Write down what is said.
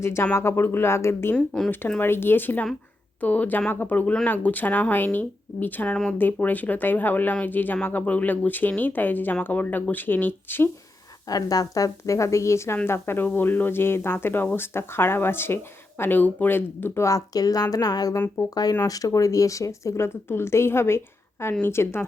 যে জামা কাপড়গুলো আগের দিন অনুষ্ঠান বাড়ি গিয়েছিলাম, তো জামা কাপড়গুলো না গুছানো হয়নি, বিছানার মধ্যেই পড়েছিল। তাই ভাবলাম এই যে জামা কাপড়গুলো গুছিয়ে নিই, তাই এই যে জামা কাপড়টা গুছিয়ে নিচ্ছি। আর ডাক্তার দেখাতে গিয়েছিলাম, ডাক্তারও বললো যে দাঁতের অবস্থা খারাপ আছে, মানে উপরে দুটো আক্কেল দাঁত না একদম পোকায় নষ্ট করে দিয়েছে, সেগুলো তো তুলতেই হবে। আর নিচের দাঁত।